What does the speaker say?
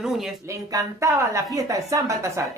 Núñez le encantaba la fiesta de San Baltasar.